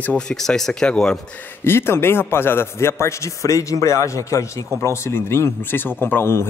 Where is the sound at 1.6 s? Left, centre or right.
Left.